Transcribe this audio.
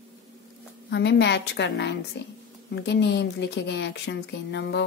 हमें मैच करना है इनसे, इनके नेम्स लिखे गए हैं एक्शंस के। नंबर।